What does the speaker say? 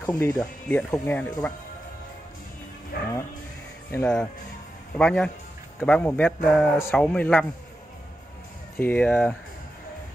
Không đi được, điện không nghe nữa các bạn. Đó. Nên là các bác nhá, các bác 1m65 thì.